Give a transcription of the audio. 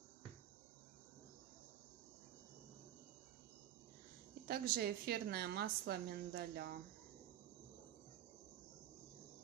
И также эфирное масло миндаля.